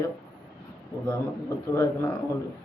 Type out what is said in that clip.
உதாரணத்துக்கு 10 ரூபா இருக்குன்னா.